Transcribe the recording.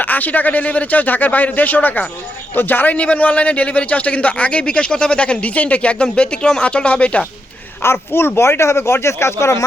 80 টাকা delivery charge, ঢাকার বাইরে 150 টাকা। তো যারাই নেবেন অনলাইনে ডেলিভারি চার্জটা কিন্তু আগেই বিকাশ করতে হবে। দেখেন ডিজাইনটা কি একদম ব্যতিক্রম, আঁচলটা হবে এটা, আর ফুল বডিটা হবে গর্জিয়াস কাজ করা।